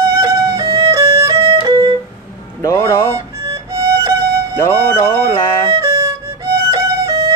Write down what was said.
Đố đố. Đố đố là.